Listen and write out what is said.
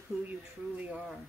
Who you truly are.